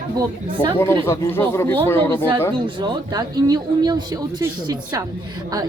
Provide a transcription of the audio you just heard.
Bo sam Pochłonął za dużo, zrobił swoją robotę. Za dużo, tak, i nie umiał się oczyścić sam. A